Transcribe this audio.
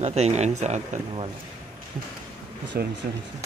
Natay nga sa ata na wala. Sorry, sorry, sorry.